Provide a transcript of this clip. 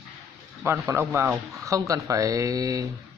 Bắt con ốc vào, không cần phải.